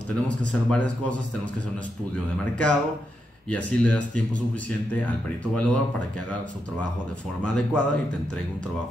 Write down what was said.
Tenemos que hacer varias cosas, tenemos que hacer un estudio de mercado y así le das tiempo suficiente al perito evaluador para que haga su trabajo de forma adecuada y te entregue un trabajo.